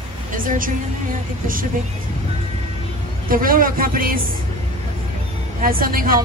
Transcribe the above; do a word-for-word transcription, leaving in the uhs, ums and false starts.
Is there a train in there? Yeah, I think there should be. The railroad companies had something called